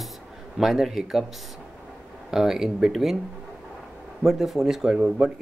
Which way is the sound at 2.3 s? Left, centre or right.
Centre.